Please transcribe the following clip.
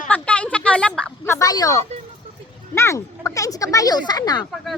Pagkain sa kabayo. Nang, pagkain sa kabayo, saan na?